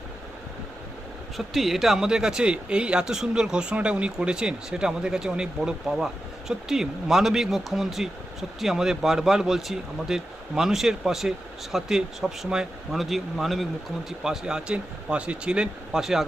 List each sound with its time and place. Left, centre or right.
1.4 s speech: centre